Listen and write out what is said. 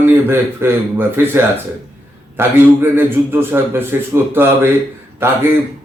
নিয়ে ফেসে আছে। তাকে ইউক্রেনের যুদ্ধ শেষ করতে হবে, তাকে।